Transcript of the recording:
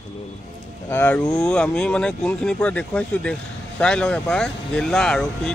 আৰু আমি মানে কোনখিনিৰ পৰা দেখুৱাইছোঁ চাই লওক এবাৰ। জিলা আৰক্ষী।